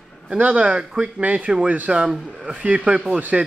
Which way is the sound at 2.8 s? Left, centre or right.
Centre.